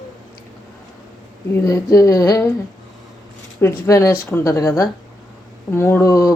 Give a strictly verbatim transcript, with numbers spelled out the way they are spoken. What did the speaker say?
ఇదైతే ఫ్రిడ్జ్ పైన వేసుకుంటారు కదా, మూడు.